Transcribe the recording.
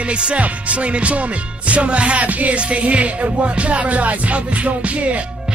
In they cell, slain in torment. Some have ears to hear and want paradise, others don't care.